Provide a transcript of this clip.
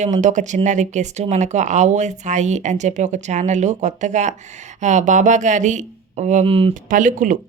ముందు ఒక చిన్న రిక్వెస్ట్, మనకు ఆవో సాయి అని చెప్పి ఒక ఛానల్ కొత్తగా బాబా గారి పలుకులు.